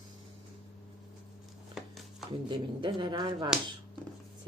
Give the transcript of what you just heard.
Gündeminde neler var?